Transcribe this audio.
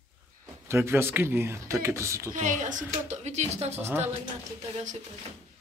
To je v jaskyni, také to sú toto. Hej, asi toto. Vidíš, tam sú stalagmaty, tak asi toto.